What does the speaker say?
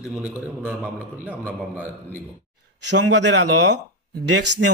যদি মনে করেন ওনারা মামলা করলে আমরা মামলা নিব। সংবাদের আলো ডেস্ক।